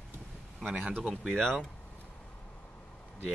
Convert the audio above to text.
Manejando con cuidado.